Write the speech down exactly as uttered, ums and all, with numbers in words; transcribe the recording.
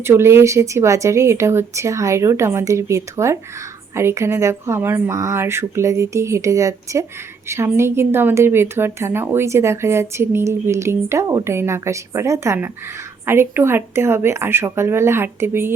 চলে এসেছি বাজারে। এটা হচ্ছে হাই রোড আমাদের বেথুয়ার। আর এখানে দেখো আমার মা আর শুক্লা দিদি হেঁটে যাচ্ছে। সামনেই কিন্তু আমাদের বেথুয়ার থানা, ওই যে দেখা যাচ্ছে নীল বিল্ডিংটা, ওটাই নাকাশিপাড়া থানা। আর একটু হাঁটতে হবে। আর সকালবেলা হাঁটতে বেরিয়ে।